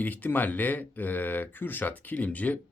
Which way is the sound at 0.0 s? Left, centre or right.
Left.